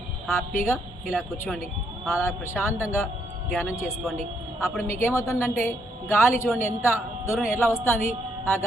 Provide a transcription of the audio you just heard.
హ్యాపీగా ఇలా కూర్చోండి, అలా ప్రశాంతంగా ధ్యానం చేసుకోండి. అప్పుడు మీకేమవుతుందంటే గాలి చూడండి ఎంత దూరం ఎలా వస్తుంది. ఆ.